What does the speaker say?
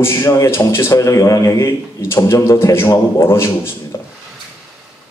보수진영의 정치 사회적 영향력이 점점 더 대중하고 멀어지고 있습니다.